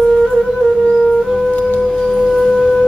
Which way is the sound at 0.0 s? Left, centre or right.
Centre.